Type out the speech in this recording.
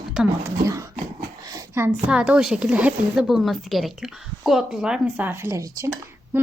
Atamadım ya. Yani sade o şekilde hepinize bulması gerekiyor. Gold'lular misafirler için.